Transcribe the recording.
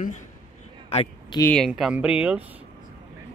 Aquí en Cambrils.